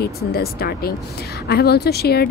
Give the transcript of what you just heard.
In the starting. I have also shared.